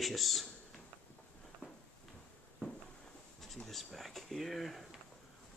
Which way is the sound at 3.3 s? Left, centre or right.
Centre.